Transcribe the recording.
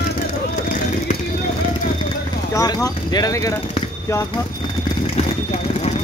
क्या आखा? जेह्ड़ा ने केह्ड़ा? क्या आखा?